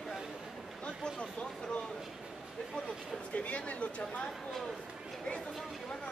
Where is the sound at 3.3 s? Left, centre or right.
Left.